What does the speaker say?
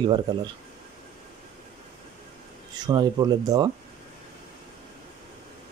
Silver colour, সোনালি প্রলেপ দেওয়া।